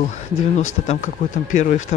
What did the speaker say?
90 там какой там первый, второй.